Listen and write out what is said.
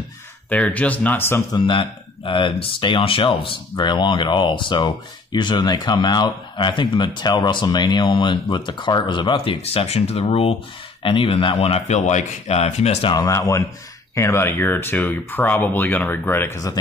They're just not something that stay on shelves very long at all. So usually when they come out, I think the Mattel WrestleMania one with the cart was about the exception to the rule. And even that one, I feel like if you missed out on that one here in about a year or two, you're probably going to regret it, because I think